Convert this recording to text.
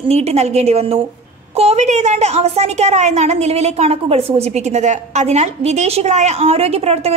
നീട്ടി നൽകേണ്ടി വന്നു. കോവിഡ് ഏതാണ്ട് അവസാനിക്കാറായെന്നാണ് നിലവിലെ കണക്കുകൾ സൂചിപ്പിക്കുന്നത്. അതിനാൽ വിദേശികളായ ആരോഗ്യ പ്രവർത്തകർ.